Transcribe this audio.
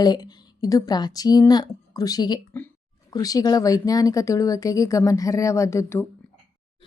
ಇದು ಪ್ರಾಚೀನ ಕೃಷಿಗಳ ವೈಜ್ಞಾನಿಕ ತಿಳುವಳಿಕೆಗೆ ಗಮನಾರ್ಹವಾದದ್ದು.